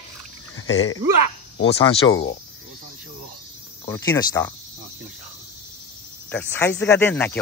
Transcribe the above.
うわっ、オオサンショウウオ。この木の下。あ、木の下。だからサイズが出んな、今日。